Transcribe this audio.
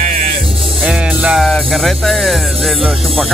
En la carreta de los chupacabras.